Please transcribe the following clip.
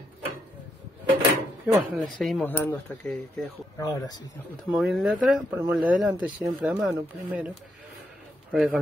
Y bueno, le seguimos dando hasta que quede justo. Ahora sí, ajustamos bien el de atrás, ponemos el de adelante siempre a mano primero. Porque con